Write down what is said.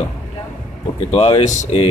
Porque toda vez